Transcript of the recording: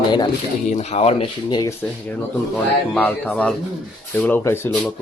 আমি দেখি হাওয়ার মেশিন নিয়ে গেছে, এখানে নতুন অনেক মাল টামাল এগুলো উঠাইছিল নতুন।